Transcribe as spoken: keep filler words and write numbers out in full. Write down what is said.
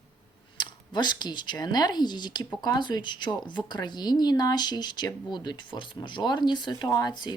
Важкі ще енергії, які показують, що в країні нашій ще будуть форс-мажорні ситуації.